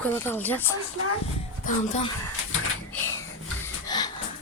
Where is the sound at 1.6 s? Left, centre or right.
Left.